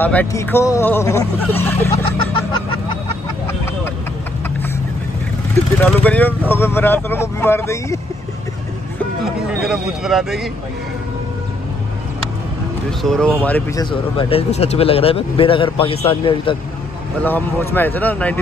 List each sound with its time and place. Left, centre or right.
0.0 s speech: centre
5.8 s speech: centre
9.2 s speech: centre
13.0 s speech: centre
17.2 s speech: centre